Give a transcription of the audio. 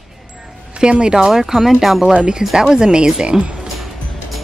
Family Dollar, comment down below because that was amazing.